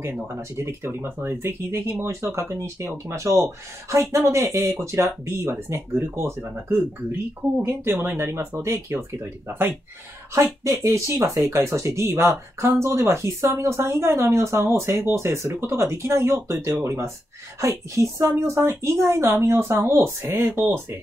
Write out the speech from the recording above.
ゲンのお話出てきておりますので、ぜひぜひもう一度確認しておきましょう。はい。なので、こちら B はですね、グルコースではなくグリコーゲンというものになりますので、気をつけておいてください。はい。で、C は正解。そして D は、肝臓では必須アミノ酸以外のアミノ酸を生合成することができないよと言っております。はい。必須アミノ酸以外のアミノ酸を生合成。